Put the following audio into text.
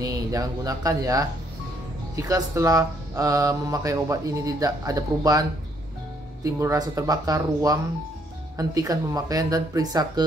Nih, jangan gunakan ya. Jika setelah memakai obat ini tidak ada perubahan, timbul rasa terbakar, ruam, hentikan pemakaian dan periksa ke